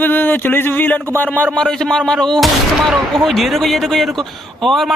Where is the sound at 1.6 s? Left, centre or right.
Centre.